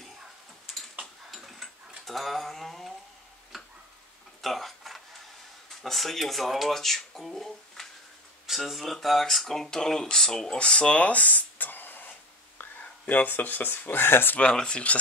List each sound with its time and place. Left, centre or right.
1.3 s tick-tock: centre
2.0 s speech: centre
3.5 s tick-tock: centre
4.4 s a sound: centre
5.8 s speech: centre
8.5 s speech: centre
10.6 s speech: left
13.1 s speech: left
14.5 s speech: centre